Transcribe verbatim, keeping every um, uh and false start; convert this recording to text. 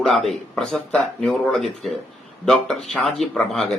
കൂടാതെ പ്രശസ്ത neurologist doctor Shaji Prabhakaran.